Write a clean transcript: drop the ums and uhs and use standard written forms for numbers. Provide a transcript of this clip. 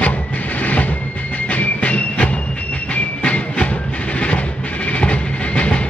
(no speech)